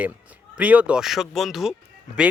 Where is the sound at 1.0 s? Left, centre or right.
Centre.